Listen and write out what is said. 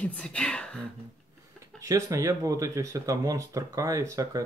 Принципе. Честно, я бы вот эти все там Monster High и всякое.